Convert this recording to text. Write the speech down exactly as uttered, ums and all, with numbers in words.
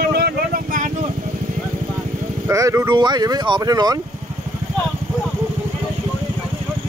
รถรถโรงพยาบาลนู่น เอ้ยดูดูไว้อย่าไม่ออกไปถนน